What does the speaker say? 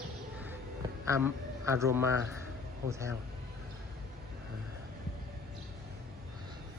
Aroma Hotel.